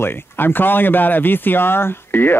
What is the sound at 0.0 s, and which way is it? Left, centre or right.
Speech, left.